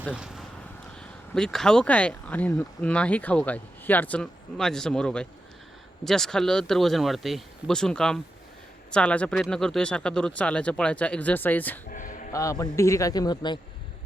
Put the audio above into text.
म्हणजे खावं काय आणि नाही खावं काय ही अडचण माझ्यासमोर उभं आहे. जास्त खाल्लं तर वजन वाढते. बसून काम, चालायचा प्रयत्न करतो आहे सारखा दररोज, चालायचं, पळायचा, एक्झरसाईज, पण डिहरी काय कमी होत नाही.